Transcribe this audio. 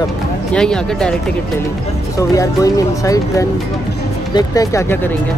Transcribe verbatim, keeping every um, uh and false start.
यहीं आके direct ticket ले ली। So we are going inside, then देखते हैं क्या क्या करेंगे।